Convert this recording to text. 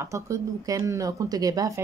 أعتقد، كنت جايباها في.